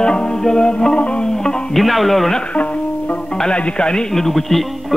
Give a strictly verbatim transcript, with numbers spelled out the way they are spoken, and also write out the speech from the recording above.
Ginnaaw loolu nag, Alaaji Kaani, ñu dugg ci.